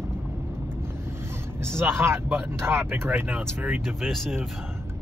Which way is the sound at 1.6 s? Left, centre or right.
Right.